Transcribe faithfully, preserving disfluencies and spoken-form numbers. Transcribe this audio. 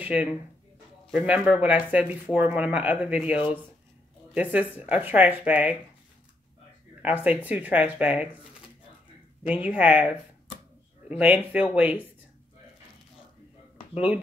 Remember what I said before in one of my other videos. This is a trash bag. I'll say two trash bags. Then you have landfill waste, blue.